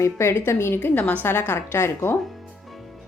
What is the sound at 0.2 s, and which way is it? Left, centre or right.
Speech, left.